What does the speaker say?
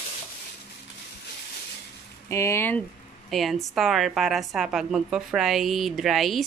And, ayan, star para sa pag magpa-fried rice.